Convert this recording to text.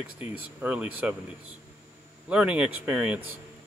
60s, early 70s. Learning experience.